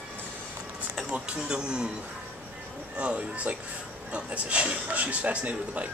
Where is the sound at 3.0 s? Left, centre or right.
Right.